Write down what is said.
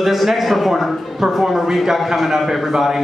This next performer we've got coming up, everybody,